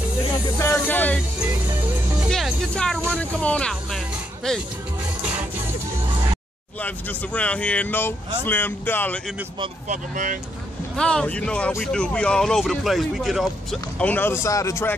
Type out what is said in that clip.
Barricade. Yeah, get tired of running, come on out, man. Peace. Life's just around here and no Slim Dollar in this motherfucker, man. Oh, you know how we do. We all over the place. We get off on the other side of the track.